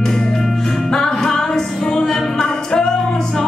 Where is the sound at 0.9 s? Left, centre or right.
Centre.